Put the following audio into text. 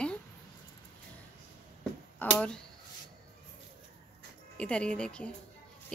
और इधर ये देखिए।